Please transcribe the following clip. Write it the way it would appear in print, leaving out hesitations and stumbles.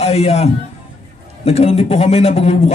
Ay nagkaroon din po kami ng pagbubukas.